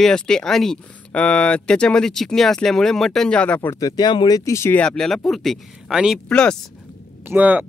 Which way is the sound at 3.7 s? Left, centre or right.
Left.